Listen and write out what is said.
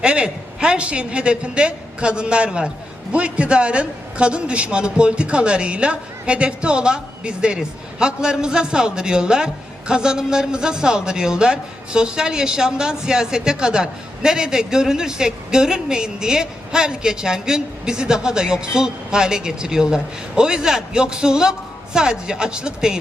Evet, her şeyin hedefinde kadınlar var. Bu iktidarın kadın düşmanı politikalarıyla hedefte olan bizleriz. Haklarımıza saldırıyorlar, kazanımlarımıza saldırıyorlar. Sosyal yaşamdan siyasete kadar nerede görünürsek görünmeyin diye her geçen gün bizi daha da yoksul hale getiriyorlar. O yüzden yoksulluk sadece açlık değil.